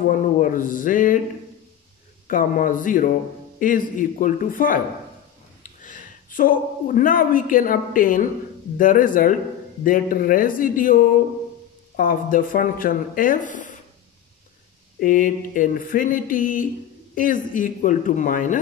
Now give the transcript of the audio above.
1 over z comma 0 is equal to 5. So now we can obtain the result that residue of the function f at infinity is equal to